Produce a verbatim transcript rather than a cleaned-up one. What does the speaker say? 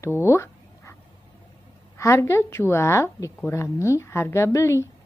Tuh, harga jual dikurangi harga beli.